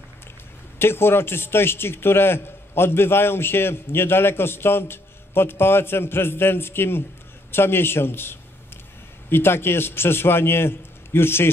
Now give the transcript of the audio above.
Tych uroczystości, które odbywają się niedaleko stąd, pod Pałacem Prezydenckim co miesiąc. I takie jest przesłanie jutrzejszego.